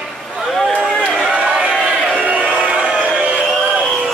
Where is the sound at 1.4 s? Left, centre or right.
Right.